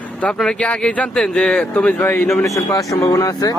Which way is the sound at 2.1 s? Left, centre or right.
Left.